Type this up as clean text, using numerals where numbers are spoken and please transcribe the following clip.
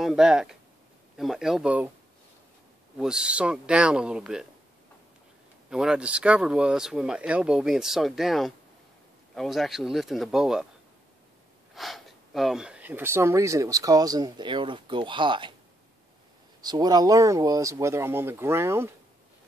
Back, and my elbow was sunk down a little bit. And what I discovered was when my elbow being sunk down, I was actually lifting the bow up. And for some reason it was causing the arrow to go high. So what I learned was whether I'm on the ground